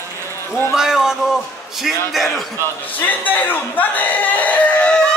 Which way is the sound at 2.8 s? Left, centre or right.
Left.